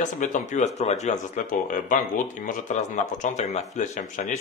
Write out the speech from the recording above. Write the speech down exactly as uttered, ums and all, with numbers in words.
Ja sobie tą piłę sprowadziłem ze sklepu Banggood i może teraz na początek na chwilę się przenieść.